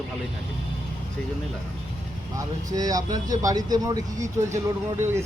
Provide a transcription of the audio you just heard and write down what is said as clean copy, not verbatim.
ভালোই থাকে, সেই জন্যই লাগানো। আর হচ্ছে আপনার যে বাড়িতে মোটামুটি কী কী চলছে লোড মোটামুটি?